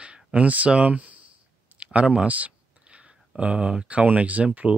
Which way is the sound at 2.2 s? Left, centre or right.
Right.